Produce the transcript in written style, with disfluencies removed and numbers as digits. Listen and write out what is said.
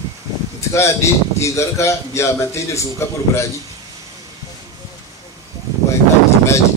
Nti kandi tingaruka mbyama ntaine shuuka muri Burangiti. I can't imagine.